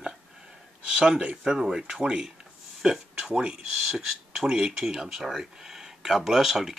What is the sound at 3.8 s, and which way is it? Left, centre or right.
Speech, centre.